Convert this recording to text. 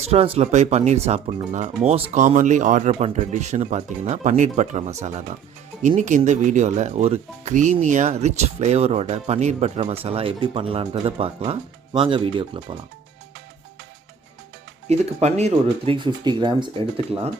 ரெஸ்டாரண்ட்ஸில் போய் பன்னீர் சாப்பிட்ணுன்னா most commonly order பண்ணுற டிஷ்ஷுன்னு பார்த்தீங்கன்னா பன்னீர் பட்டர் மசாலா தான். இன்றைக்கி இந்த வீடியோவில் ஒரு க்ரீமியாக ரிச் ஃப்ளேவரோட பன்னீர் பட்டர் மசாலா எப்படி பண்ணலான்றதை பார்க்கலாம். வாங்க வீடியோக்குள்ளே போகலாம். இதுக்கு பன்னீர் ஒரு 350 கிராம்ஸ் எடுத்துக்கலாம்.